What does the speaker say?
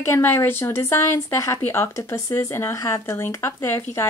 Again, my original designs, the Happy Octopuses, and I'll have the link up there if you guys